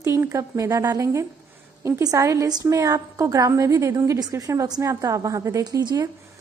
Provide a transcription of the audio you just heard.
3 cup मैदा डालेंगे। इनकी सारी लिस्ट मैं आपको ग्राम में भी दे दूंगी डिस्क्रिप्शन बॉक्स में, आप वहां पे देख लीजिए।